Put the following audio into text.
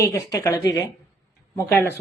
ಈಗಷ್ಟೇ ಕಳೆದಿದೆ, ಮುಖ ಎಲ್ಲ.